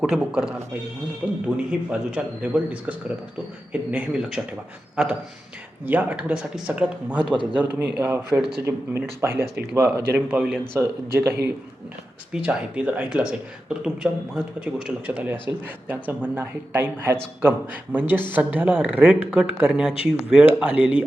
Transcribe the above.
कुठे बुक करता आला पाहिजे. म्हणून आपण दोन्हीही बाजूच्या लेवल डिस्कस करत असतो, हे नेहमी लक्षात ठेवा. आता या आठवड्यासाठी सगळ्यात महत्त्वाचं, जर तुम्ही फेडचे जे मिनिट्स पाहिले असतील किंवा जेरेमी पॉवेल यांचं जे काही स्पीच आहे ते जर ऐकलं असेल, तर तुमच्या महत्त्वाची गोष्ट लक्षात आली असेल. त्यांचं म्हणणं आहे, "Time has come", म्हणजे सध्याला रेट कट करण्याची वेळ आलेली.